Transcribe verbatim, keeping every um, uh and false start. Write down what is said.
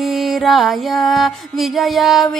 Raya Vijaya.